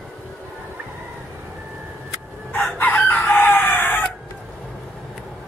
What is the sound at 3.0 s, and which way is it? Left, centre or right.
Chicken, left.